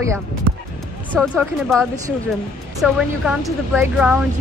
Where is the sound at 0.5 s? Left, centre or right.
Right.